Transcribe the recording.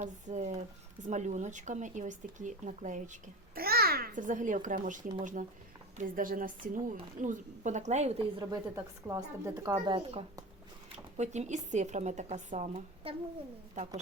З малюночками і ось такі наклеючки. Це взагалі окремо ж її можна десь даже на стіну, ну, понаклеювати і зробити так, скласти, буде така абетка. Потім із цифрами така сама. Також.